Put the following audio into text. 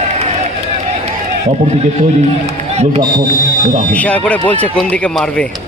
অপরদিকে তৈরি গোলরক্ষক রাহুল। ইশারা করে বলছে কোন দিকে মারবে।